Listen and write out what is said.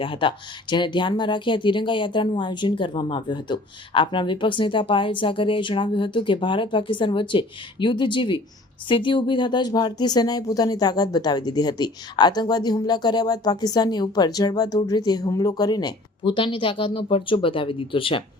હતા, જેને ધ્યાનમાં રાખી આ તિરંગા યાત્રાનું આયોજન કરવામાં આવ્યું હતું. આપના વિપક્ષ નેતા પાયલ સાકરિયાએ જણાવ્યું હતું કે ભારત પાકિસ્તાન વચ્ચે યુદ્ધ જેવી સ્થિતિ ઊભી થતાં જ ભારતીય સેનાએ પોતાની તાકાત બતાવી દીધી હતી. આતંકવાદી હુમલા કર્યા બાદ પાકિસ્તાનની ઉપર જડબાતોડ રીતે હુમલો કરીને પોતાની તાકાતનો પરચો બતાવી દીધો છે.